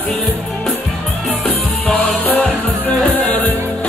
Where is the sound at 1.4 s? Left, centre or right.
Left.